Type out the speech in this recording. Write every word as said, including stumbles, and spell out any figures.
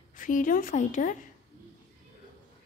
Freedom fighter.